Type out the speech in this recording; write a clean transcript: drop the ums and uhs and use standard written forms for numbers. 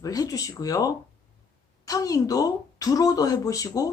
해주시고요. tonguing도 두로도 해보시고.